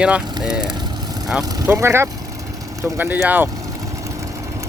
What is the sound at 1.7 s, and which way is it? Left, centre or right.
Speech, right.